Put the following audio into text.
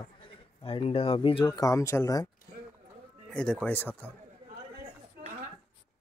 And अभी जो काम चल रहा है ये देखो ऐसा था।